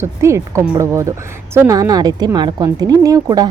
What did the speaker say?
ಸುತ್ತಿ ಇಟ್ಕೊಂಬಿಡ್ಬೋದು. ಸೊ ನಾನು ಆ ರೀತಿ ಮಾಡ್ಕೊತೀನಿ, ನೀವು ಕೂಡ.